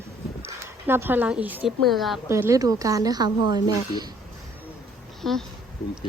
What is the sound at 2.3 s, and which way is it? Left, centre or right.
Speech, centre.